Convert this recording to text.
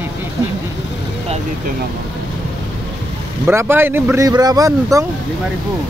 Tadi itu ngomong. Berapa ini beli berapa, Entong? 5.000.